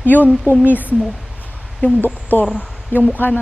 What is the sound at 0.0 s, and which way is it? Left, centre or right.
Speech, left.